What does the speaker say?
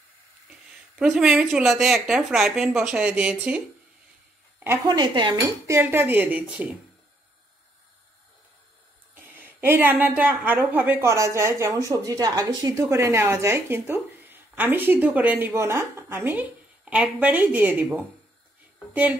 প্রথমে আমি চুলাতে একটা ফ্রাই প্যান বসায় দিয়েছি। এখন এতে আমি তেলটা দিয়ে দিচ্ছি। এই রান্নাটা আরও ভাবে করা যায়, যেমন সবজিটা আগে সিদ্ধ করে নেওয়া যায়, কিন্তু আমি সিদ্ধ করে নিব না, আমি একবারেই দিয়ে দিব। তেল।